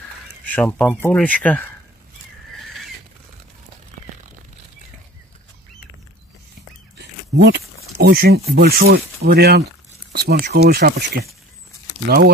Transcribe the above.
Шампампулечка. Вот очень большой вариант сморчковой шапочки. Давай.